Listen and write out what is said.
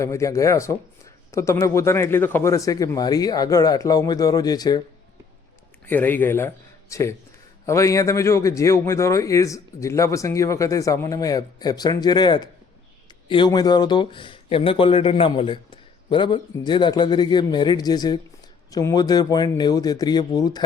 તમે ત્યાં ગયા હશો તો તમને પોતાને એટલી તો ખબર હશે કે મારી આગળ આટલા ઉમેદવારો જે છે એ રહી ગયેલા છે. હવે અહીંયા તમે જુઓ કે જે ઉમેદવારો એ જિલ્લા પસંદગી વખતે સામાન્યમાં એબસન્ટ જે રહ્યા હતા, એ ઉમેદવારો તો એમને કોલ લેટર ના મળે, બરાબર? જે દાખલા તરીકે મેરિટ જે છે 74.90 33એ પૂરું થાય.